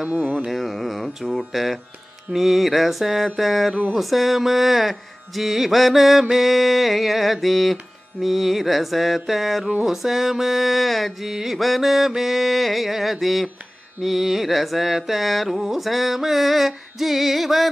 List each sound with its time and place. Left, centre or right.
0.0 s carnatic music: right
0.5 s mantra: centre